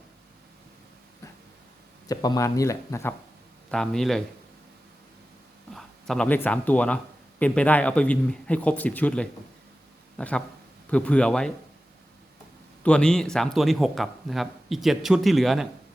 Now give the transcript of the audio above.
จะประมาณนี้แหละนะครับ ตามนี้เลย สำหรับเลข 3 ตัวเนาะเป็นไปได้เอาไปวินให้ครบ 10 ชุดเลย นะครับเผื่อๆไว้ ตัวนี้ 3 ตัวนี้ 6 กลับนะครับ อีก 7 ชุดที่เหลือเนี่ย